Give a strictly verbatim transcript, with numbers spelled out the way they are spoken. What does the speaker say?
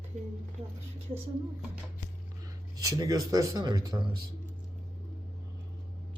Peynir bırak şu kesene. İçini göstersene bir tanesi.